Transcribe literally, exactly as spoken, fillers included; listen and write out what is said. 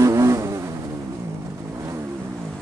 (no speech)